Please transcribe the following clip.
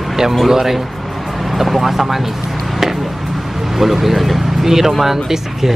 Yang menggoreng tepung asam manis. Boleh aja. Ini romantis.